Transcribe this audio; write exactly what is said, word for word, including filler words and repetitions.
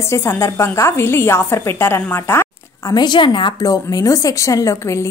Day సందర్భంగా వీళ్ళు ఈ ఆఫర్ పెట్టారనమాట. అమెజాన్ యాప్లో మెనూ సెక్షన్లోకి వెళ్ళి.